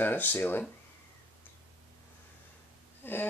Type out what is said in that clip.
Kind of ceiling. And